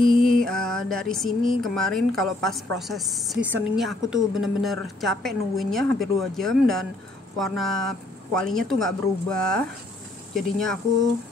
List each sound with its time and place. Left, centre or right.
0.4 s music: centre
1.6 s a woman's voice: centre